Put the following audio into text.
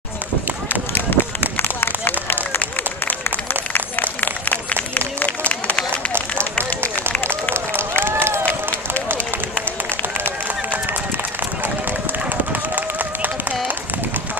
Okay.